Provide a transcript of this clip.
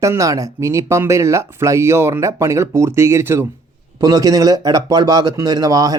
പെട്ടെന്നാണ് mini പമ്പയിലുള്ള fly ഓവറിന്റെ പണികൾ പൂർത്തീകരിച്ചതും. ഇപ്പോൾ നോക്കിയാൽ നിങ്ങൾ എടപ്പാൾ ഭാഗത്തു നിന്ന് വരുന്ന വാഹനം.